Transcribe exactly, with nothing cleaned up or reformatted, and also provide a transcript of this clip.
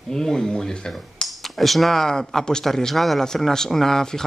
Muy, muy ligero. Es una apuesta arriesgada al hacer una, una fijación.